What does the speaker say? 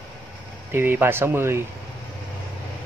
TV 360.